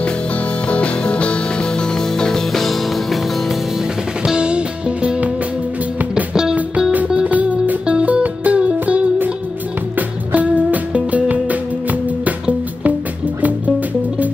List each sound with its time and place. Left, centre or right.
0.7 s music: left; by 3.5 s centre
4.2 s music: centre
7.2 s music: right